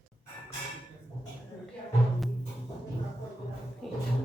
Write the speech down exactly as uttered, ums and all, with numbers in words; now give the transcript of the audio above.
ನೋಡಿ. ಈ ಥರ.